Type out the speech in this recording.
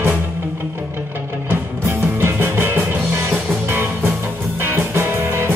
(no speech)